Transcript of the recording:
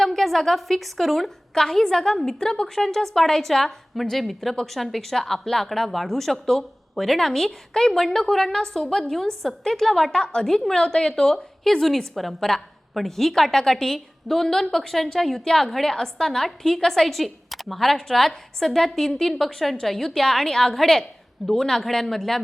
अमक्या जागा फिक्स करून काही जागा मित्रपक्षांच्याच पाडायच्या, म्हणजे मित्रपक्षांपेक्षा आपला आकडा वाढू शकतो. परिणामी काही बंडखोरांना सोबत घेऊन सत्तेतला वाटा अधिक मिळवता येतो. ही जुनीच परंपरा. पण ही काटाकाटी दोन दोन पक्षांच्या युत्या आघाड्या असताना ठीक असायची. महाराष्ट्रात सध्या तीन तीन पक्षांच्या युत्या आणि आघाड्या आहेत. दोन आघाड्यांमधल्या.